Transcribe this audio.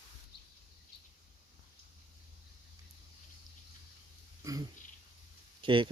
โอเค